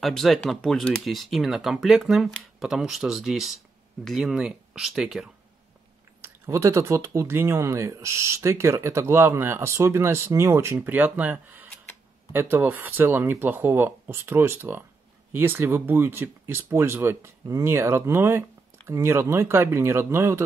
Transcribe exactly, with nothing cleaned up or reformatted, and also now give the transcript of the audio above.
Обязательно пользуйтесь именно комплектным, потому что здесь длинный штекер. Вот этот вот удлиненный штекер — это главная особенность, не очень приятная этого в целом неплохого устройства. Если вы будете использовать не родной, не родной кабель, не родной вот.